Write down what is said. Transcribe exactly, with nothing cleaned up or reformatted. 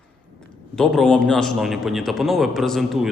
Доброго вам дня, шановні пані та панове. Презентую.